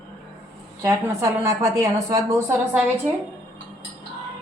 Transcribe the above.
ચાટ મસાલો નાખવાથી આનો સ્વાદ બહુ સરસ આવે છે.